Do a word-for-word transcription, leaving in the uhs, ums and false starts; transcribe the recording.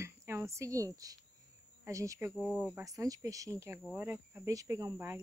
É o seguinte, a gente pegou bastante peixinho aqui agora. Acabei de pegar um bagre.